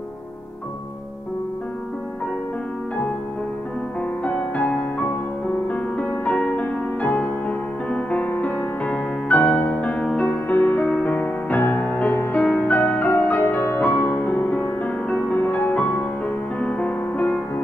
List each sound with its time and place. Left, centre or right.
4.2 s music: left